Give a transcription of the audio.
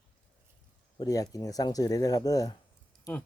ผู้ใดอยากกินก็สั่งซื้อได้เลยครับเด้อ